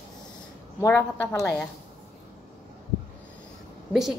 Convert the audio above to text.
মরা পাতা ফালাইয়া বেশি।